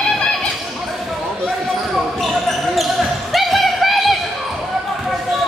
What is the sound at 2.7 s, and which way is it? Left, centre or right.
Basketball bounce, centre.